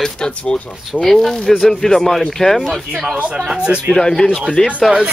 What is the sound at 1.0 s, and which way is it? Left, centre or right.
Speech, centre.